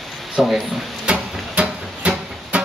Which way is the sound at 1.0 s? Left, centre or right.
Right.